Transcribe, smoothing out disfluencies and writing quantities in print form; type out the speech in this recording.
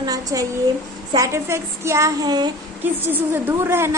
चाहिए, side effects क्या है, किस चीज़ों से दूर रहना।